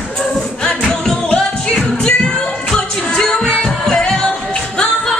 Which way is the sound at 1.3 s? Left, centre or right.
Centre.